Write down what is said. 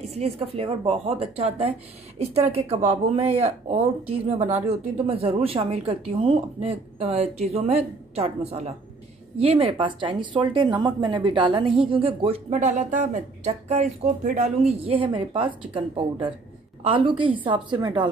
इसलिए इसका फ्लेवर बहुत अच्छा आता है। इस तरह के कबाबों में या और चीज़ में बना रही होती हूँ तो मैं ज़रूर शामिल करती हूँ अपने चीज़ों में चाट मसाला। ये मेरे पास चाइनीज़ सॉल्ट है, नमक मैंने अभी डाला नहीं क्योंकि गोश्त में डाला था। मैं चख कर इसको फिर डालूंगी। ये है मेरे पास चिकन पाउडर, आलू के हिसाब से मैं डाल।